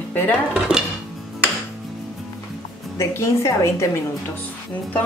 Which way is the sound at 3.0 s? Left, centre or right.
Left.